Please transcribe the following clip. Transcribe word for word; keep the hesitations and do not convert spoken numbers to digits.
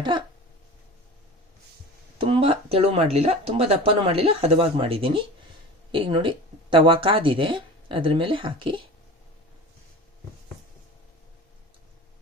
ತುಂಬ ತೆಳು ಮಾಡಲಿಲ್ಲ, ತುಂಬ ದಪ್ಪನೂ ಮಾಡಲಿಲ್ಲ, ಹದವಾಗಿ ಮಾಡಿದ್ದೀನಿ. ಈಗ ನೋಡಿ ತವಾ ಕಾದಿದೆ, ಅದ್ರ ಮೇಲೆ ಹಾಕಿ.